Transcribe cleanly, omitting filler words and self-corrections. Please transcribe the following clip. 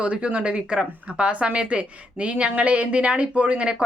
ചോദിക്കുന്നുണ്ട് വിക്രം. അപ്പോൾ ആ സമയത്ത് നീ ഞങ്ങളെ എന്തിനാണ് ഇപ്പോഴും ഇങ്ങനെ